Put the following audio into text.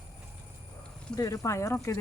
ഇവിടെ ഒരു പയറൊക്കെ.